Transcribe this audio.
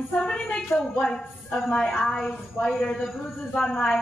Somebody make the whites of my eyes whiter, the bruises on my